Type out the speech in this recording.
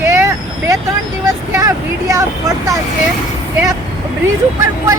કે 2-3 દિવસથી આ વીડિયા ફરતા છે કે બ્રિજ ઉપર કોઈ.